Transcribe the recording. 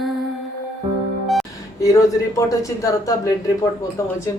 ఈరోజు రిపోర్ట్ వచ్చిన తర్వాత, బ్లడ్ రిపోర్ట్ మొత్తం వచ్చిన.